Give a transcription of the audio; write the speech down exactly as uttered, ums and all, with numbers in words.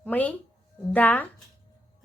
मै दा.